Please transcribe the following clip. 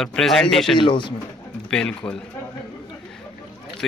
और प्रेजेंटेशन उसमें बिल्कुल। तो।